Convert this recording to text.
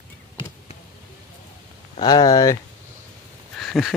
Hi.